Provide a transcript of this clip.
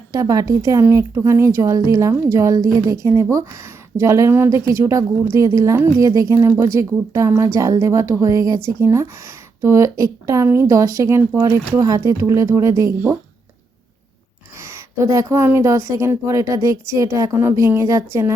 একটা বাটিতে আমি একটুখানি জল দিলাম, জল দিয়ে দেখে নেব। জলের মধ্যে কিছুটা গুড় দিয়ে দিলাম, দিয়ে দেখে নেব যে গুড়টা আমার জাল দেওয়া তো হয়ে গেছে কি না। তো একটা আমি 10 সেকেন্ড পর একটু হাতে তুলে ধরে দেখব। তো দেখো আমি 10 সেকেন্ড পর এটা দেখছি, এটা এখনও ভেঙে যাচ্ছে না।